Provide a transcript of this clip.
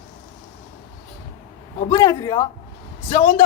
Ya bu nedir ya? Size 10.